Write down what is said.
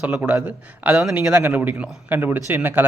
சொல்லக்கூடாது. அதை வந்து நீங்கள் தான் கண்டுபிடிக்கணும். கண்டுபிடிச்சி என்ன கலர்.